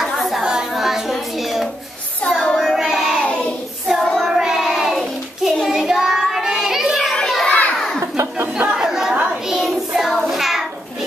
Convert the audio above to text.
Fun too. So we're ready, so we're ready. Kindergarten, here we come! We're looking so happy.